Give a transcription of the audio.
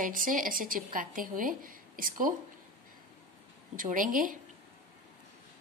Side से ऐसे चिपकाते हुए इसको जोड़ेंगे।